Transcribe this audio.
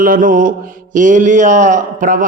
ఏలియా.